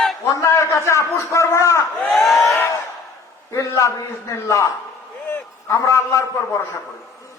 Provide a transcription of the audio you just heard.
অন্যায়ের কাছে আপোষ করব না। ইল্লা বিইজনিল্লাহ, আমরা আল্লাহর উপর ভরসা করি।